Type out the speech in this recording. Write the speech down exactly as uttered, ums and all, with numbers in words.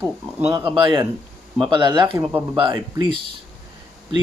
Po, mga kabayan, mapalalaki, mapababae, please.